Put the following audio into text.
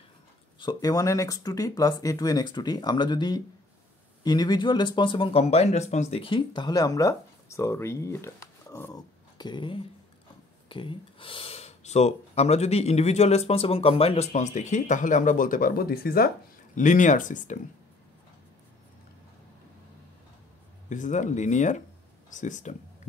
So a1n x2t plus a2n x2t, আমরা যদি individual response এবং কম্বাইন্ড রেসপন্স দেখি, তাহলে আমরা, সরি, এটা ওকে, সো আমরা যদি ইন্ডিভিজুয়াল রেসপন্স এবং কম্বাইন্ড রেসপন্স দেখি, তাহলে আমরা বলতে পারবো this is a linear system, this is a linear system.